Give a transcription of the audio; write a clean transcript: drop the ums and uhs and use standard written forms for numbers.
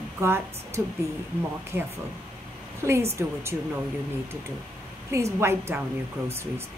Got to be more careful. Please do what you know you need to do. Please wipe down your groceries.